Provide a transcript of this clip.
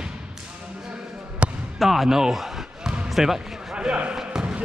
Ah, no. Stay back.